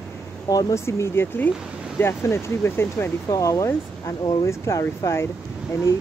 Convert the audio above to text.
Almost immediately, definitely within 24 hours, and always clarified any